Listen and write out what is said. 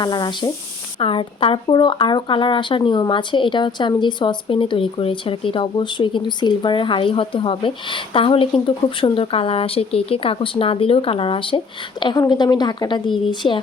Colour আসে। আর তারপরও আরও কালার আসার নিয়ম আছে। এটা হচ্ছে আমি যে সসপ্যানে তৈরি করেছি আর কি, এটা অবশ্যই কিন্তু সিলভারের হাঁড়ি হতে হবে, তাহলে কিন্তু খুব সুন্দর কালার আসে কেকে, কাগজ না দিলেও কালার আসে। তো এখন কিন্তু আমি ঢাকনাটা দিয়ে দিয়েছি।